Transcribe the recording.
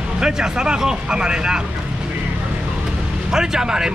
来食300块，阿玛莲啊，我你食马莲。